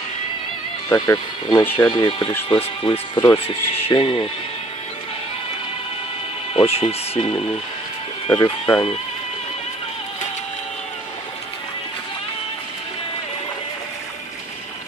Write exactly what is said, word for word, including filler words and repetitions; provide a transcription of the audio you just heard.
так как вначале ей пришлось плыть против течения очень сильными рывками.